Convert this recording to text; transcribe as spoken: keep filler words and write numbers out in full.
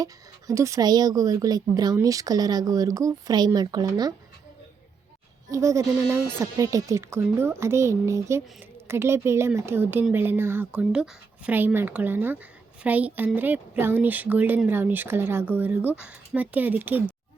ಅದು ಫ್ರೈ ಆಗೋವರೆಗೂ, like brownish colour ಆಗೋವರೆಗೂ ಫ್ರೈ ಮಾಡ್ಕೊಳ್ಳೋಣ. ಇವಾಗ ಅದನ್ನು ನಾವು ಸಪ್ರೇಟ್ ಎತ್ತಿಟ್ಕೊಂಡು ಅದೇ ಎಣ್ಣೆಗೆ ಕಡಲೆಬೇಳೆ ಮತ್ತು ಉದ್ದಿನಬೇಳೆನ ಹಾಕ್ಕೊಂಡು ಫ್ರೈ ಮಾಡ್ಕೊಳ್ಳೋಣ. ಫ್ರೈ ಅಂದರೆ brownish, golden brownish colour ಆಗೋವರೆಗೂ. ಮತ್ತು ಅದಕ್ಕೆ.